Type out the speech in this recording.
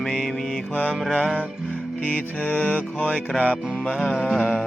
ไม่มีความรักที่เธอคอยกลับมา